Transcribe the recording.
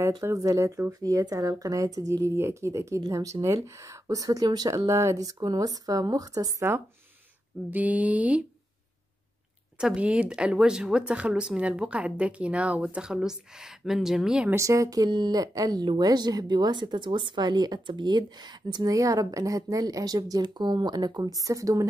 الغزالات الوفيات على القناة ديالي لي أكيد أكيد الهام شانيل. وصفة اليوم ان شاء الله غادي تكون وصفة مختصة ب تبييض الوجه والتخلص من البقع الداكنة والتخلص من جميع مشاكل الوجه بواسطة وصفة للتبييض. نتمنى يا رب أنها تنال الإعجاب ديالكم وأنكم تستفدوا منها.